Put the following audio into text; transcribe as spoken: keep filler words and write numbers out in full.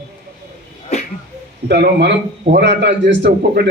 ఇంతలో మనం పోరాటాలు చేస్తే ఒక్కొక్కటి.